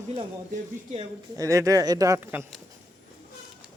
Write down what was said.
এটা এটা আটকান।